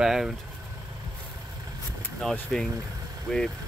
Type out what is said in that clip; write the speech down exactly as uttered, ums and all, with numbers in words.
Round. Nice thing with